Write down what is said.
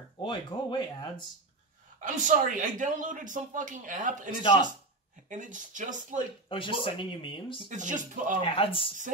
Oi, go away, ads. I'm sorry, I downloaded some fucking app and it's just like... Oh, it's just sending you memes? It's just ads?